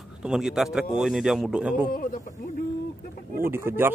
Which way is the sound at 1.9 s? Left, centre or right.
Left.